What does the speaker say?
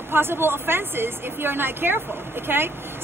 Possible offenses if you're not careful, okay?